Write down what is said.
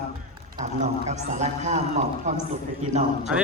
ตามน้องกับสารคามมอบความสุขให้พี่น้อง